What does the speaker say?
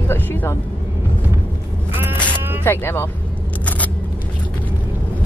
You got shoes on. We'll take them off.